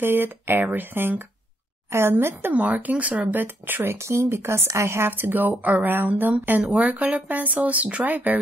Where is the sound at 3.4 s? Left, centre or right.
Right.